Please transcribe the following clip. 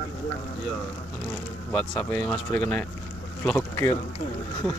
Iya. WhatsApp Mas Pri kena blokir.